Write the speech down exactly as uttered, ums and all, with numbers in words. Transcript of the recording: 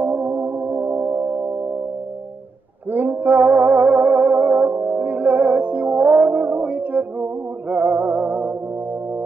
Cântările Sionului cerură.